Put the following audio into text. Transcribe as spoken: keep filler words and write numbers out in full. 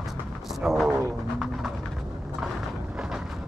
Oh.